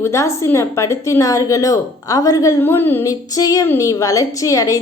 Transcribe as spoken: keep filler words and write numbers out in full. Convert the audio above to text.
உதாசீனப்படுத்தினார்களோ அவர்கள் முன் நிச்சயம் நீ வளர்ச்சி அடை.